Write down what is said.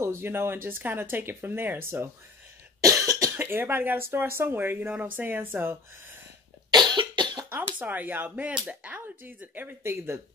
You know, and just kind of take it from there. So everybody got to start somewhere, you know what I'm saying? So I'm sorry, y'all, man, the allergies and everything, the